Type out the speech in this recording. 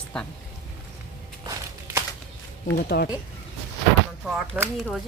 ఇంకో తోట మనం తోటలోని ఈరోజు.